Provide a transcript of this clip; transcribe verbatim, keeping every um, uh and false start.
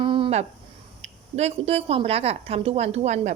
แบบ ด้วยด้วยความรักอะทำทุกวันทุกวันแบบ